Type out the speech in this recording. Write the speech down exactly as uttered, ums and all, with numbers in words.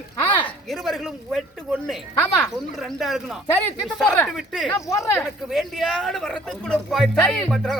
ஆ. இருவர்களும் வெட்டு ஒண்ணு. ஆமா. ஒன்று ரெண்டா இருக்கணும். சரி, திட்டு போடுறேன். சாப்பிட்டு விட்டு நான் போடுறேன். எனக்கு வேண்டியான வரத்தை கொடுப்பாய் தாயே பத்ரகாளி.